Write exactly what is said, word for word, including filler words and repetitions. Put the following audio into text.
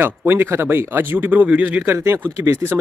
कोई नहीं दिखा था भाई। आज यूट्यूबर वो वीडियोस डिलीट कर देते हैं, खुद की बेइज्जती समझ।